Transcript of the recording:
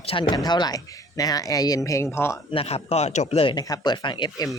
ชั่นกันเท่าไหร่นะฮะแอร์เย็นเพลงเพราะนะครับก็จบเลยนะครับ เปิดฟัง FM.